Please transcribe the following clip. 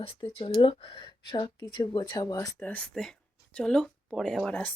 আস্তে চললো, সব কিছু গোছাবো আস্তে আস্তে। চলো পরে আবার আসছি।